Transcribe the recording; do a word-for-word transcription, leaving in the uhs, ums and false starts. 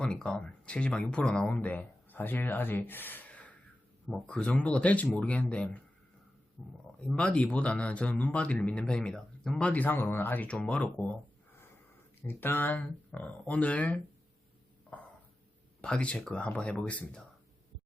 보니까 체지방 육 퍼센트 나오는데 사실 아직 뭐 그 정도가 될지 모르겠는데 뭐 인바디보다는 저는 눈바디를 믿는 편입니다. 눈바디 상으로는 아직 좀 멀었고 일단 어, 오늘 바디 체크 한번 해보겠습니다.